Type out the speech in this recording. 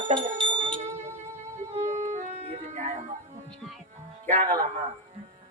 இது நியாயமா? கேட்கலாமா?